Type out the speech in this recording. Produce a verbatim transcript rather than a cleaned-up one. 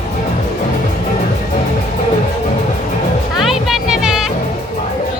Hi ಬನ್ನಮೆ.